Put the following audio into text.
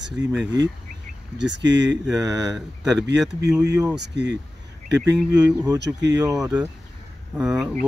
Nursery में ही जिसकी तरबियत भी हुई हो, उसकी टिपिंग भी हो चुकी हो और वो।